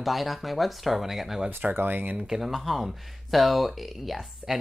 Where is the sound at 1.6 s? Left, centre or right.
Right.